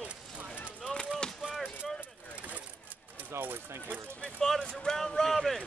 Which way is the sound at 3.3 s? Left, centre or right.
Right.